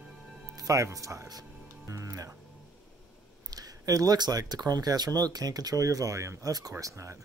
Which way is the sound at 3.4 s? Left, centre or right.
Right.